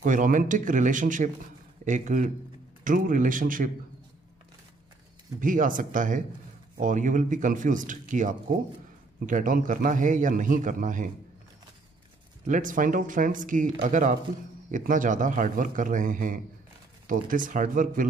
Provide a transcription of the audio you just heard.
कोई romantic relationship, एक true relationship भी आ सकता है और you will be confused कि आपको गेट ऑन करना है या नहीं करना है। Let's find out friends कि अगर आप इतना ज़्यादा हार्डवर्क कर रहे हैं तो this hard work will